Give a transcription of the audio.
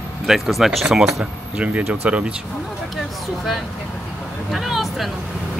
Daj tylko znać, czy są ostre, żebym wiedział, co robić. No takie suche, ale ostre no.